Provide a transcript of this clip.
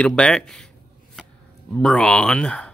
Back. Brawn.